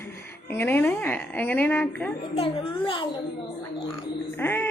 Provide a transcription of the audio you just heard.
എങ്ങനെയാണ് ആക്കുക?